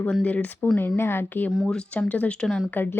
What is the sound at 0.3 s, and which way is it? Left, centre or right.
Speech, left.